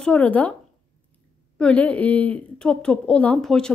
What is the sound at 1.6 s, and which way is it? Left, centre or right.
A woman's voice, left.